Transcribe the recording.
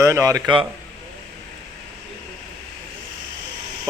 Ön arka.